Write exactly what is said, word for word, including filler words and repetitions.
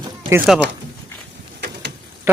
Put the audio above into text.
తీసుకోపో.